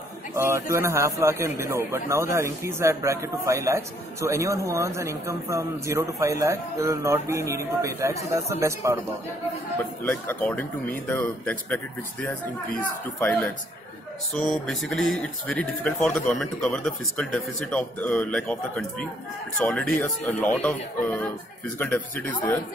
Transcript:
2.5 lakh and below, but now they have increased that bracket to 5 lakhs. So anyone who earns an income from 0 to 5 lakh will not be needing to pay tax. So that's the best part about it. But like according to me, the tax bracket which they has increased to 5 lakhs. So basically, it's very difficult for the government to cover the fiscal deficit of the country. It's already a lot of fiscal deficit is there.